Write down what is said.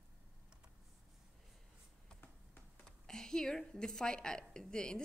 Here, in